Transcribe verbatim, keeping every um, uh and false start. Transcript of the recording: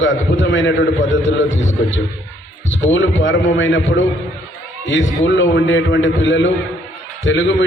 అద్భుతమైనటువంటి పద్ధతుల్లో తీసుకొచ్చాం. స్కూలు ప్రారంభమైనప్పుడు ఈ స్కూల్లో ఉండేటువంటి పిల్లలు తెలుగు.